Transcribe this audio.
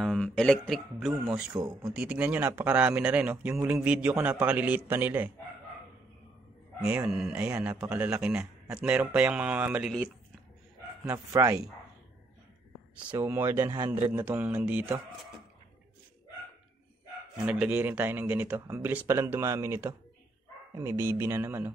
Electric Blue Moscow. Kung titignan nyo, napakarami na rin, no? Yung huling video ko, napakaliliit pa nila eh. Ngayon, ayan, napakalalaki na. At meron pa yung mga maliliit na fry. So, more than 100 na tong nandito. Na naglagay rin tayo ng ganito. Ang bilis palang dumami nito. Ay, may baby na naman, oh.